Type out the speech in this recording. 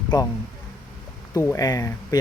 กล่อง ตู้แอร์เปลี่ยน